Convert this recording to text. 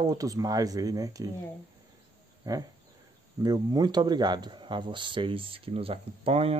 Outros mais aí, né? Que, né? Meu muito obrigado a vocês que nos acompanham.